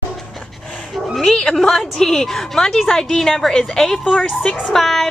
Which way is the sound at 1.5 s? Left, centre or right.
Centre.